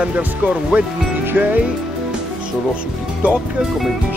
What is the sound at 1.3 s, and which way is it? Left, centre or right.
Music, right.